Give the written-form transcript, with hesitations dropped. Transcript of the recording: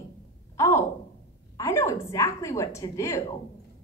Oh, I know exactly what to do.